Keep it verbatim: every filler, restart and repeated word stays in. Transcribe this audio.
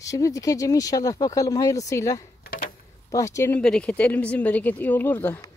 Şimdi dikeceğim inşallah, bakalım hayırlısıyla. Bahçenin bereketi, elimizin bereketi iyi olur da.